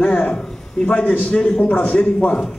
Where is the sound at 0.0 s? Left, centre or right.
Left.